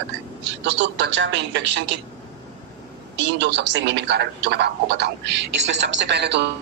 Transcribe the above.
है। दोस्तों, त्वचा पे इन्फेक्शन के तीन जो सबसे मेन कारण जो मैं आपको बताऊं, इसमें सबसे पहले तो